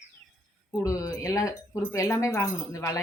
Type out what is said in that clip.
கூடு எல்லா பொறுப்பு எல்லாமே வாங்கணும். இந்த வலை.